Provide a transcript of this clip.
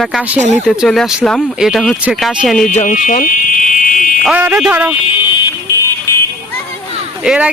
কাশিয়ানীতে চলে আসলাম। এটা হচ্ছে কাশিয়ানী জংশন। ওরে ধরো, এর।